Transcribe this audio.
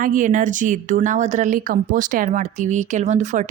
Energy ಇದ್ದು ನಾವು ಅದರಲ್ಲಿ ಕಂಪೋಸ್ಟ್ ಆ್ಯಡ್ ಮಾಡ್ತೀವಿ, ಕೆಲವೊಂದು.